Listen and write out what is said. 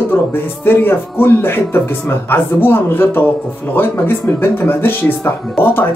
يضرب بهستيريا في كل حتة في جسمها. عذبوها من غير توقف لغاية ما جسم البنت ما قدرش يستحمل وقطعت.